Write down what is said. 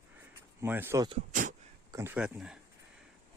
Має сорт конфетне.